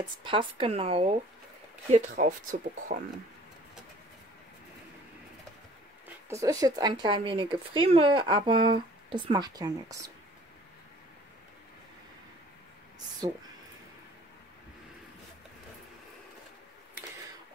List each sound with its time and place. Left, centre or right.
0.2 s speech: right
6.2 s speech: centre
13.2 s speech: centre